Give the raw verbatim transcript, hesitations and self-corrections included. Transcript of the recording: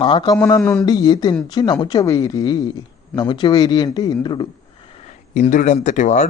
నాకమున నుండి ఏతెంచి నముచవైరి. నముచవైరి అంటే ఇంద్రుడు. ఇంద్రుడంతటి వాడు.